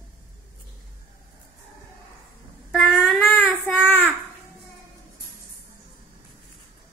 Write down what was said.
పనస.